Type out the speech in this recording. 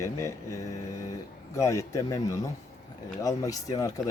Gayet de memnunum. Almak isteyen arkadaşlar.